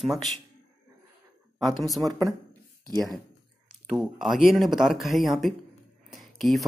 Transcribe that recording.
समक्ष आत्मसमर्पण किया है। तो आगे इन्होंने बता रखा है यहाँ पे कि।